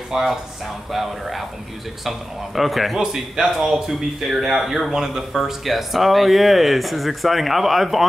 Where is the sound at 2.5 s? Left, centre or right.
Centre.